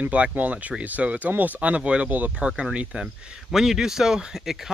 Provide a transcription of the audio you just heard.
Black walnut trees, so it's almost unavoidable to park underneath them. When you do so, it